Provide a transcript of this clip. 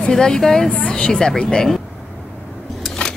See though, you guys, she's everything.